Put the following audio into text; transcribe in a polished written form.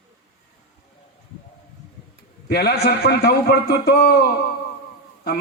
પેલા સરપંચ થવું પડતું તો.